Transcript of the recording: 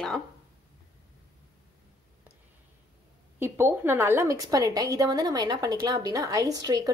இப்போது நான் நல்லா மிக்ஸ் பண்ணிட்டேன். இதை வந்து நம்ம என்ன பண்ணிக்கலாம் அப்படின்னா ஐஸ் ட்ரேக்கு.